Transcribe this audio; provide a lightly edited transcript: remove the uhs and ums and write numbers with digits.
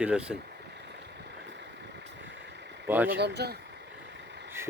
Eylesin. Mehmet amca.